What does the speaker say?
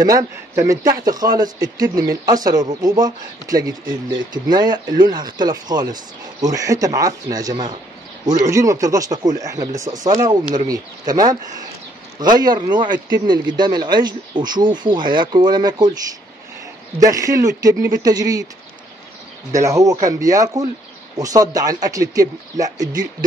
تمام. فمن تحت خالص التبن من اثر الرطوبة تلاقي التبنايه لونها اختلف خالص وريحتها معفنه يا جماعة، والعجول ما بترضاش تاكلها، إحنا بنستأصلها وبنرميها. تمام. غير نوع التبن اللي قدام العجل وشوفوا هياكل ولا ما ياكلش. دخله التبن بالتجريد، ده لو هو كان بياكل وصد عن اكل التبن، لا.